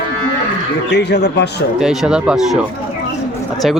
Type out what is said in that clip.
23,500। 23,500। আচ্ছা।